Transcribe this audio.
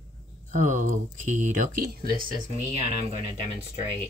Okie dokie, this is me and I'm going to demonstrate.